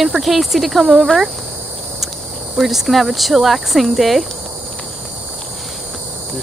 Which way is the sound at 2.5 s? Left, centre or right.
Centre.